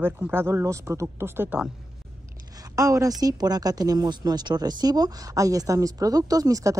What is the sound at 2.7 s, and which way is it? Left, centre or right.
Speech, right.